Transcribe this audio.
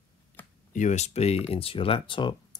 USB into your laptop.